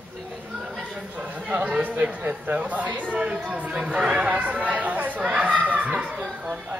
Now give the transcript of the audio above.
Wo ist der Klettermax?